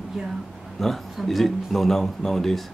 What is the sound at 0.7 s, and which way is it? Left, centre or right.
Speech, centre.